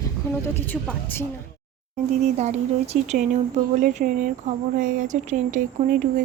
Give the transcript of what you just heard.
এখনও তো কিছু পাচ্ছি না। দিদি দাঁড়িয়ে রয়েছি, ট্রেনে উঠবো বলে। ট্রেনের খবর হয়ে গেছে, ট্রেনটা এক্ষুনি ঢুকে।